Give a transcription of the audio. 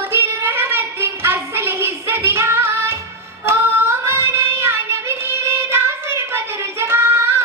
തിരുറഹമത്തിൻ അസ്സൽ ഹിസ്സതിലായി ഓമനയായ നബി നീളെ ദാസർ ബദറുൽ ജമാൽ.